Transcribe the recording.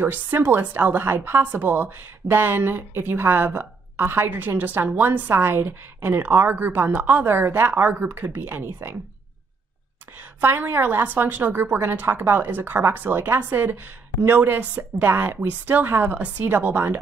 Your simplest aldehyde possible, then if you have a hydrogen just on one side and an R group on the other, that R group could be anything. Finally, our last functional group we're going to talk about is a carboxylic acid. Notice that we still have a C double bond.